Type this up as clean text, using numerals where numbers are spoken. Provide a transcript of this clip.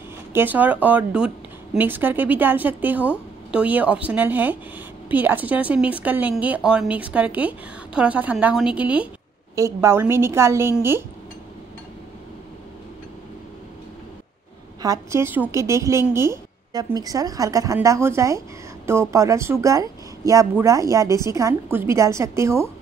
केसर और दूध मिक्स करके भी डाल सकते हो, तो ये ऑप्शनल है। फिर अच्छी तरह से मिक्स कर लेंगे और मिक्स करके थोड़ा सा ठंडा होने के लिए एक बाउल में निकाल लेंगे। हाथ से छू के देख लेंगे। जब मिक्सर हल्का ठंडा हो जाए तो पाउडर शुगर या बूरा या देसी खांड कुछ भी डाल सकते हो।